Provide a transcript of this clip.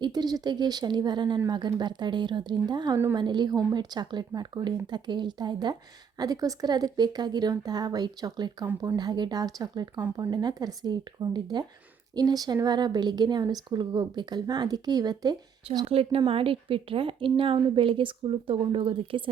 ಇದ್ರ ಜೊತೆಗೆ ಶನಿವಾರ ನನ್ನ ಮಗನ ಬರ್ತಡೇ ಇರೋದ್ರಿಂದ ಅವನು ಮನೇಲಿ home made chocolate ಮಾಡಿಕೊಡಿ ಅಂತ ಕೇಳ್ತಾ ಇದ್ದ. ಅದಕ್ಕೋಸ್ಕರ ಅದಕ್ಕೆ ಬೇಕಾಗಿರುವಂತಹ white chocolate compound ಹಾಗೆ ಡಾರ್ಕ್ ಚಾಕ್ಲೇಟ್ ಕಾಂಪೌಂಡನ್ನು ತರಿಸಿ ಇಟ್ಕೊಂಡಿದ್ದೆ. ಇನ್ನು ಶನಿವಾರ ಬೆಳಿಗ್ಗೆನೇ ಅವನು ಸ್ಕೂಲ್ಗೆ ಹೋಗಬೇಕಲ್ವ, ಅದಕ್ಕೆ ಇವತ್ತೇ ಚಾಕ್ಲೇಟ್ನ ಮಾಡಿಟ್ಬಿಟ್ರೆ ಇನ್ನು ಅವನು ಬೆಳಗ್ಗೆ ಸ್ಕೂಲಿಗೆ ತೊಗೊಂಡೋಗೋದಕ್ಕೆ.